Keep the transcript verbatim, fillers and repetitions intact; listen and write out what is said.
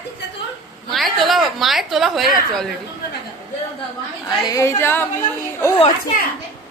মায়ের তোলা মায়ের তোলা হয়ে গেছে অলরেডি। আর এই যে আমি, ও আচ্ছা।